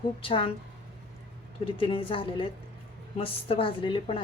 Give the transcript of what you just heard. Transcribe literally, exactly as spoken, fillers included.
खूप छान रीतीने झालेले आहेत, मस्त भाजलेले पण.